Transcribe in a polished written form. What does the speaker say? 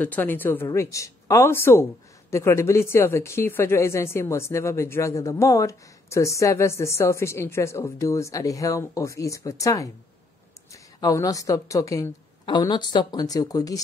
To turn into overreach. Also, the credibility of a key federal agency must never be dragged in the mud to service the selfish interests of those at the helm of it per time. I will not stop talking. I will not stop until Kogi.